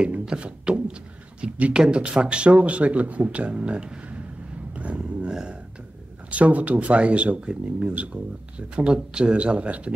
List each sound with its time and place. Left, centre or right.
0.0 s speech: centre